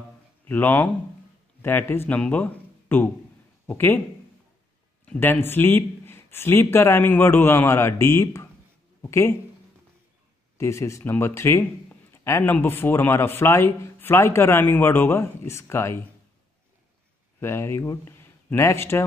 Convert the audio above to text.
Long, that is number 2। Okay, then sleep, sleep का rhyming word होगा हमारा deep. Okay, this is number 3। And number 4 हमारा fly, fly का rhyming word होगा sky. Very good. Next है।